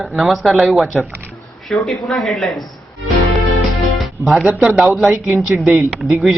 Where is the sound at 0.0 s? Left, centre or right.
Centre.